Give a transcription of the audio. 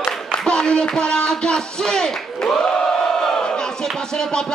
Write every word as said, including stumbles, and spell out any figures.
Barulho para H C! H C passando pra